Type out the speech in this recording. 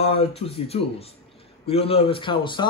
R2-D2s. We don't know if it's Kawasaki.